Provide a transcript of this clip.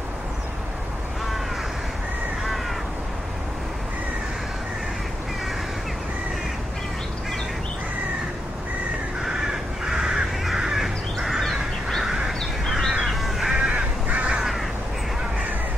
(no speech)